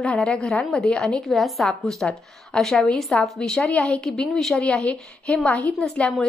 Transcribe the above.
राहणाऱ्या घरांमध्ये अनेक वेळा साप घुसतात. अशावेळी साप विषारी आहे की बिनविषारी आहे हे माहीत नसल्यामुळे.